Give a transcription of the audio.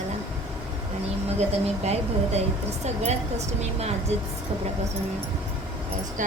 आणि मग आता मी बॅग भरत आहे. तर सगळ्यात फर्स्ट मी माझेच कपड्यापासून स्टार्ट.